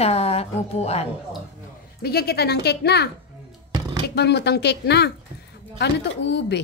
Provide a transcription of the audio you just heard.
Sa upuan. Bigyan kita ng cake na. Tikman mo tong cake na. Ano to, ube?